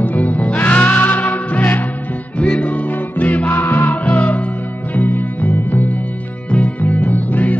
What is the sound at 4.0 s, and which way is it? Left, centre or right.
Music, left.